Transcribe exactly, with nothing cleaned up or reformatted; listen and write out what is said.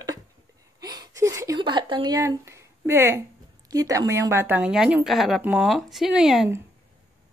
Sino yung batang yan? Be, kita mo yung batang yan, yung kaharap mo? Sino yan?